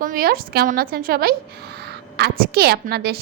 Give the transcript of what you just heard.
Viewers, কেমন আছেন সবাই? আজকে আপনাদের